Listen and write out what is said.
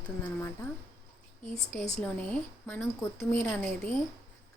అవుతుందన్నమాట. ఈ స్టేజ్లోనే మనం కొత్తిమీర అనేది.